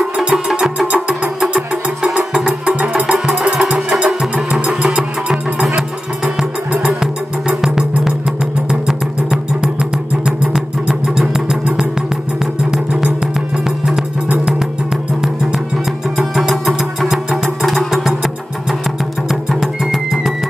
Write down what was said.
(no speech)